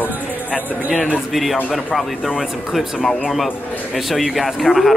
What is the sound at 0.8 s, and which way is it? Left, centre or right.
Speech, right.